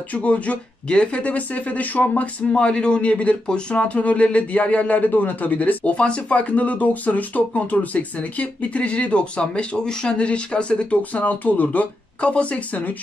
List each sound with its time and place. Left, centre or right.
0.1 s speech: left
2.5 s speech: centre